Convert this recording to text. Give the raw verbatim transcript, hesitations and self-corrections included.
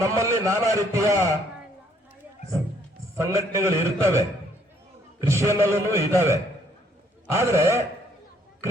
ನಮ್ಮಲ್ಲಿ ನಾನಾ ರೀತಿಯ ಸಂಘಟನೆಗಳು ಇರ್ತವೆ, ಕ್ರಿಶ್ಚಿಯನ್ನಲ್ಲೂ ಇದಾವೆ. ಆದ್ರೆ.